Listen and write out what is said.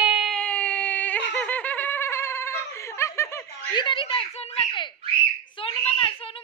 इधर इधर सोनू के, सोनू मामा, सोनू।